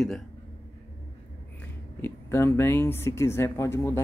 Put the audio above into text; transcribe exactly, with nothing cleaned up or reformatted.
E também, se quiser, pode mudar.